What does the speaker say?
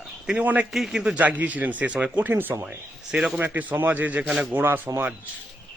তিনি অনেককেই কিন্তু জাগিয়েছিলেন সেই সময়, কঠিন সময়, সেরকম একটি সমাজে যেখানে গোঁড়া সমাজ।